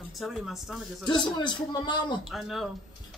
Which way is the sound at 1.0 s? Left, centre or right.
Centre.